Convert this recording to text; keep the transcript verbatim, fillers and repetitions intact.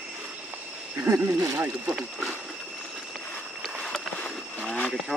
មានហើយកំពុងអាកឆ។